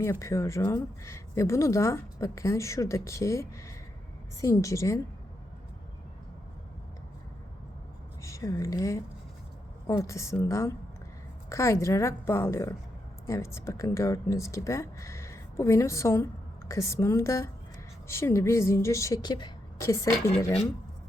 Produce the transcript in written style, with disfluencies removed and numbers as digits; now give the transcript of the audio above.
Yapıyorum ve bunu da bakın şuradaki zincirin şöyle ortasından kaydırarak bağlıyorum. Evet, bakın gördüğünüz gibi bu benim son kısmımdı. Şimdi bir zincir çekip kesebilirim.